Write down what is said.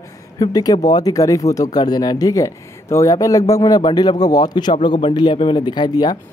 50 के बहुत ही करीब हो तो कर देना है, ठीक है। तो यहाँ पे लगभग मैंने बंडल आपको बहुत कुछ आप लोगों को बंडल यहाँ पे मैंने दिखाई दिया।